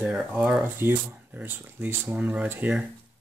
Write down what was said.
There are a few. There's at least one right here.